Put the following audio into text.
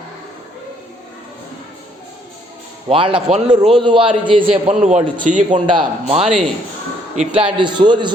వాళ్ళ పనులు రోజువారీ చేసే పనులు వాళ్ళు చేయకుండా మాని ఇట్లాంటి సోది.